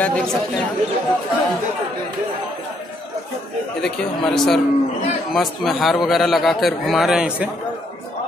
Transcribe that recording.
देख सकते हैं। ये देखिए हमारे सर मस्त में हार वगैरह लगाकर घुमा रहे हैं इसे।